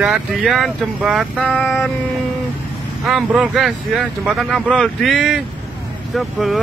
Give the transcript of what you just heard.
Kejadian jembatan ambrol guys ya, jembatan ambrol di sebelah.